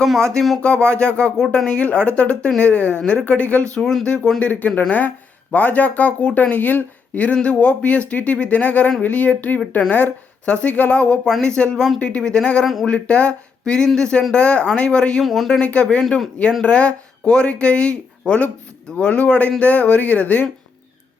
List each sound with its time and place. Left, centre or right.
0.0 s speech: centre; by 3.8 s left
3.8 s speech: centre
4.4 s speech: left
15.2 s speech: centre
15.6 s speech: left
16.0 s speech: centre
16.6 s speech: centre